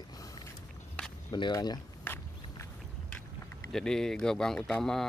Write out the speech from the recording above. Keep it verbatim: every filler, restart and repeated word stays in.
Benderanya. Jadi gerbang utama.